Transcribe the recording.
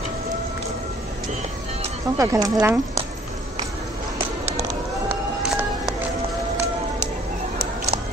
Kung kaghalang-halang.